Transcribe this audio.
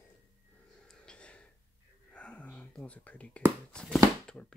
Those are pretty good. So torpedo.